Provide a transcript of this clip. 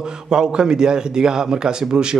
Waxa uu ka mid yahay xidigaha markaasi Borussia.